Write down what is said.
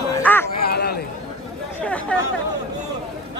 Ah.